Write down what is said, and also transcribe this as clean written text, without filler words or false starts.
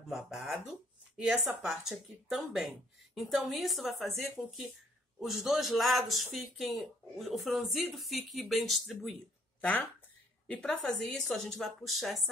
Babado e essa parte aqui também. Então, isso vai fazer com que os dois lados fiquem, o franzido fique bem distribuído, tá? E para fazer isso, a gente vai puxar essa